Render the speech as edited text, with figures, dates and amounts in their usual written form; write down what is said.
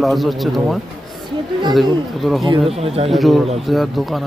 Plus হচ্ছে তোমার। দেখুন কত রকমের পুজো দেওয়ার দোকান।